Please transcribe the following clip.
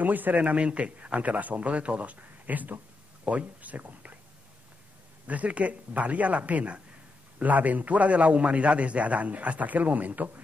Muy serenamente, ante el asombro de todos, esto hoy se cumple. Es decir, que valía la pena la aventura de la humanidad desde Adán hasta aquel momento.